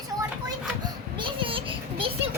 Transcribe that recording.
অল্প একটু বেশি বেশি।